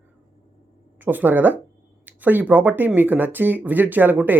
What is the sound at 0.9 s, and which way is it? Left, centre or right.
Speech, right.